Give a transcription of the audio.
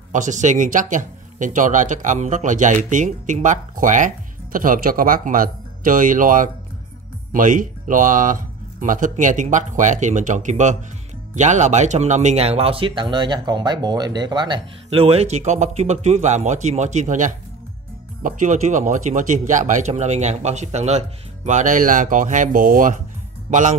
OCC nguyên chất nha, nên cho ra chất âm rất là dày tiếng, tiếng bass khỏe, thích hợp cho các bác mà chơi loa Mỹ, loa mà thích nghe tiếng bass khỏe thì mình chọn Kimber. Giá là 750.000 bao ship tận nơi nha. Còn mấy bộ em để các bác này. Lưu ý chỉ có bắp chuối và mỏ chim thôi nha. Bắp chuối và mỏ chim, giá 750.000 bao ship tận nơi. Và đây là còn hai bộ ba lăng.